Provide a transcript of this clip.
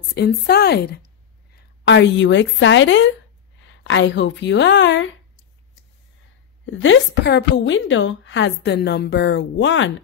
Inside. Are you excited? I hope you are. This purple window has the number 1.